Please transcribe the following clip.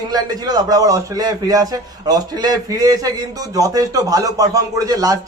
ইংল্যান্ডে ছিল, তারপরে আবার অস্ট্রেলিয়ায় ফিরে আসে। আর অস্ট্রেলিয়ায় ফিরে এসে কিন্তু যথেষ্ট ভালো পারফর্ম করেছে। লাস্ট